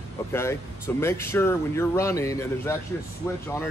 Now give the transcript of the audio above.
Okay, so make sure when you're running, and there's actually a switch on our